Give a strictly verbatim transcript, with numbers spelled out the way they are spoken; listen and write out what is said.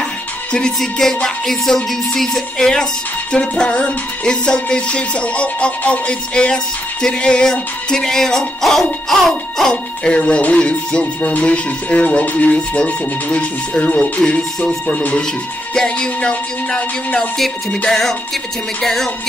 To the C K Y is so juicy, to S to the perm, it's so delicious, oh, oh, oh, oh, it's S to the L, to the L, O, O, O. Arrow is so spermalicious, arrow is so spermalicious, arrow is so spermalicious. Yeah, you know, you know, you know, give it to me, girl, give it to me, girl.